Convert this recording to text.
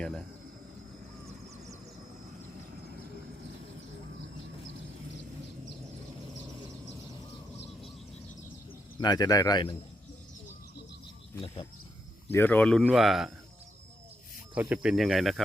นะ น่าจะได้ไร่หนึ่ง นะครับ เดี๋ยวรอลุ้นว่า เขาจะเป็นยังไงนะครับ